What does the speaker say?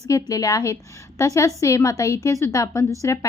घेतलेल्या आहेत. तशाच सेम आता इथे सुद्धा आपण दुसऱ्या.